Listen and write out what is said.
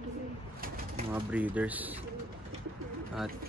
Mga breeders. At